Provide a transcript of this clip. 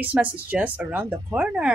Christmas is just around the corner.